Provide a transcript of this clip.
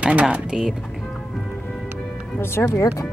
I'm not deep. Reserve your